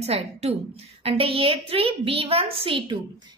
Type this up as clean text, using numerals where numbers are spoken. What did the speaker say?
Side 2 అంటే A3 B1 C2.